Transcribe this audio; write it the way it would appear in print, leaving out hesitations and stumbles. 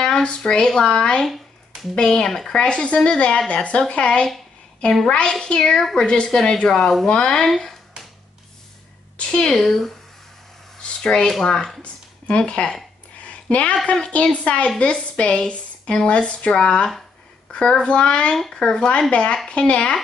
Down, straight line, bam, it crashes into that, that's okay. And right here, we're just going to draw 1, 2 straight lines. Okay. Now come inside this space and let's draw curved line, curved line back, connect.